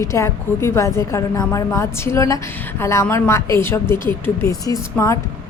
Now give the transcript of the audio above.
এটা খুবই বাজে, কারণ আমার মা ছিল না, আর আমার মা এইসব দেখে একটু বেশি স্মার্ট।